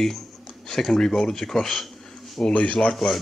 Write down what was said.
Secondary voltage across all these light globes.